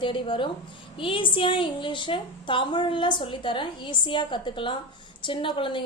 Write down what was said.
தேடி வரும். ஈஸியாக இங்கிலீஷு தமிழில் சொல்லித்தரேன், ஈஸியாக கற்றுக்கலாம். சின்ன குழந்தைங்க.